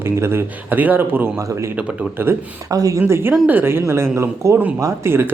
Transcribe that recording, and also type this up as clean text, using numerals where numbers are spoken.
அப்படிங்கிறது அதிகாரப்பூர்வமாக வெளியிடப்பட்டு விட்டது. ஆக இந்த இரண்டு ரயில் நிலையங்களும் கோடும் மாற்றி இருக்க.